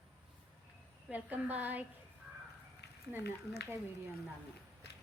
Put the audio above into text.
Welcome back. ഇന്നത്തെ video എന്താണ്?